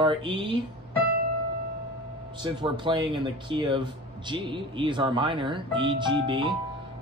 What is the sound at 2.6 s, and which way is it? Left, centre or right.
Speech, centre.